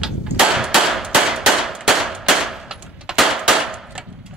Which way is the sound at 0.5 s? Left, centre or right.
Centre.